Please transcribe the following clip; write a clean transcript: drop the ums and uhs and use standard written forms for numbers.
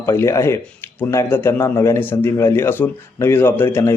पाहिले आहे. पुन्हा एकदा त्यांना नव्याने संधी मिळाली असून नवी जबाबदारी त्यांना.